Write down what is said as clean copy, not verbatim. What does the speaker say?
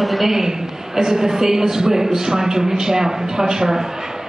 The name, as if the famous wit was trying to reach out and touch her.